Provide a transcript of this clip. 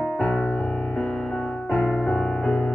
(no speech)